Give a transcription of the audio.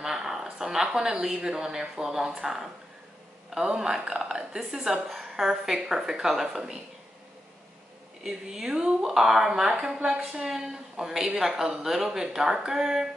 My eyes. So I'm not going to leave it on there for a long time. Oh my God, this is a perfect, perfect color for me. If you are my complexion, or maybe like a little bit darker,